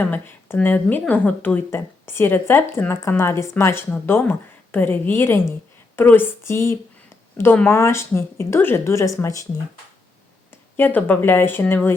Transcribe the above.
Та неодмінно готуйте. Всі рецепти на каналі Смачно дома перевірені, прості, домашні і дуже-дуже смачні. Я додаю ще невеличку